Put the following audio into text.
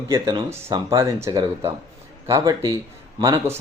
యోగ్యతను సంపాదించగలుగుతాం. కాబట్టి మనకు.